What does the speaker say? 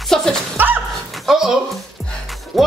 Sausage. Ah! Uh-oh.